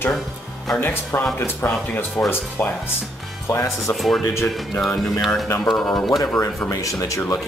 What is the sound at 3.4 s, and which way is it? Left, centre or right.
Speech, left.